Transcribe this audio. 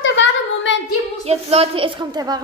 Der wahre Moment, die muss. Jetzt, Leute, es kommt der wahre.